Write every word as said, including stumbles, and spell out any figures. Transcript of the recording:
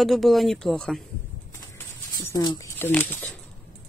Году было неплохо. Не знаю, какие-то у меня тут.